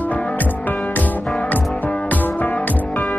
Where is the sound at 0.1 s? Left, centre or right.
Left.